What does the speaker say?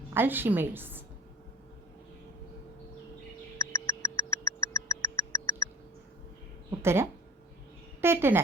Alzheimer's. ഉത്തരം tetanus.